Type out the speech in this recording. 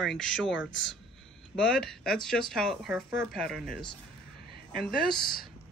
Wearing shorts, but that's just how her fur pattern is. And this